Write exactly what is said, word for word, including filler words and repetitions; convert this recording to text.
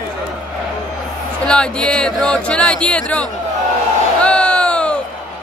Ce l'hai dietro, ce l'hai dietro. Oh!